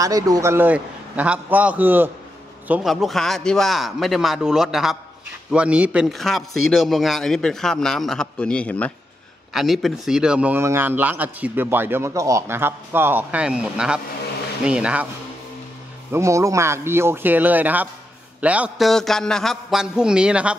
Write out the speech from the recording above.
ได้ดูกันเลยนะครับ ก็คือ สมกับลูกค้าที่ว่าไม่ได้มาดูรถนะครับ ตัวนี้เป็นคราบสีเดิมโรงงาน อันนี้เป็นคราบน้ำนะครับ ตัวนี้เห็นไหม อันนี้เป็นสีเดิมโรงงานล้างอัดฉีดบ่อยๆเดี๋ยวมันก็ออกนะครับ ก็ออกให้หมดนะครับ นี่นะครับ ลูกมงลูกหมากดีโอเคเลยนะครับ แล้วเจอกันนะครับ วันพรุ่งนี้นะครับ